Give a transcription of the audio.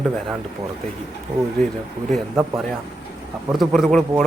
വരാണ്ട് പുറത്തേക്ക്. ഒരു എന്താ പറയുക, അപ്പുറത്തും ഇപ്പുറത്തും കൂടെ പോകണം.